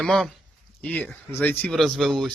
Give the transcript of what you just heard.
Нема. І зайців розвелось.